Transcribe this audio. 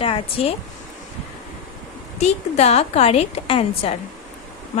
আছে, Tick the correct answer.